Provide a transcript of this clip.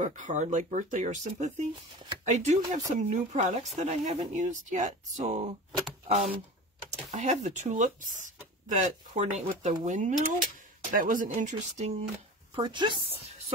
A card like birthday or sympathy. I do have some new products that I haven't used yet. So I have the tulips that coordinate with the windmill. That was an interesting purchase.